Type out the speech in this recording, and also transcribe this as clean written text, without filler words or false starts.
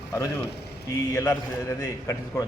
ఆ రోజు ఈ ఎల్ఆర్ఎస్ అనేది కట్టించుకోవడం.